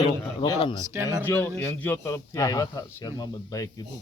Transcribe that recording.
રોકડા. એનજીઓ તરફથી આવ્યા હતા, શેર મહમદભાઈએ કીધું.